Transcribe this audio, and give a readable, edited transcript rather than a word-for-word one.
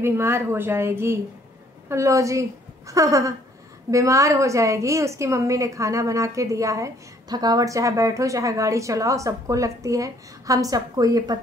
बीमार हो जाएगी। लो जी, बीमार हो जाएगी, उसकी मम्मी ने खाना बना के दिया है। थकावट चाहे बैठो चाहे गाड़ी चलाओ सबको लगती है, हम सबको ये पता।